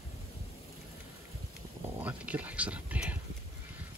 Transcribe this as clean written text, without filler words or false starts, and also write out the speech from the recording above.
Oh, I think he likes it up there.